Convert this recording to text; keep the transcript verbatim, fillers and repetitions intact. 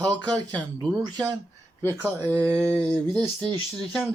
Kalkarken, dururken ve e, vites değiştirirken.